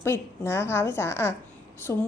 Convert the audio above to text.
ปิดนะคะพี่จ๋าอ่ะซุ้ม